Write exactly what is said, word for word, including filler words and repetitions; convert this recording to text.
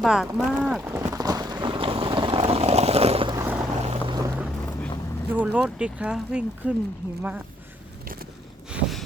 บากมาก ดูรถดิคะ วิ่งขึ้นหิมะ